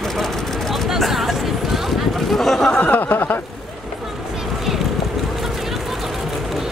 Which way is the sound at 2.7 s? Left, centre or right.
Left.